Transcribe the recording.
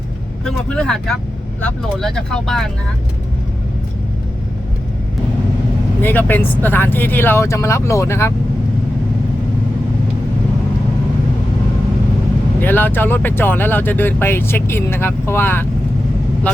เพิ่งมาพฤหัสครับ รับโหลดแล้วจะเข้าบ้านนะฮะ นี่ก็เป็นสถานที่ที่เราจะมารับโหลดนะครับ เดี๋ยวเราจะเอารถไปจอดแล้วเราจะเดินไปเช็คอินนะครับ เพราะว่า เรา